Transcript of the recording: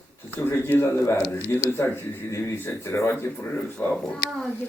То це вже діда не вернеш. Дідо і так 93 роки прожив, слава Богу. Так, дід.